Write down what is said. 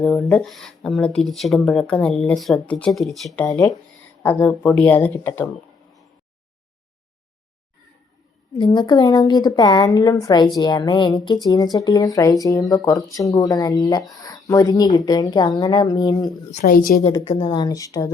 അതുകൊണ്ട് നമ്മൾ തിരിച്ചിടുമ്പോഴൊക്കെ നല്ല ശ്രദ്ധിച്ച് തിരിച്ചിട്ടാലേ അത് പൊടിയാതെ കിട്ടത്തുള്ളൂ. നിങ്ങൾക്ക് വേണമെങ്കിൽ ഇത് പാനിലും ഫ്രൈ ചെയ്യാമേ. എനിക്ക് ചീനച്ചട്ടിയിൽ ഫ്രൈ ചെയ്യുമ്പോൾ കുറച്ചും കൂടെ നല്ല മൊരിഞ്ഞ് കിട്ടും. എനിക്ക് അങ്ങനെ മീൻ ഫ്രൈ ചെയ്തെടുക്കുന്നതാണ് ഇഷ്ടം.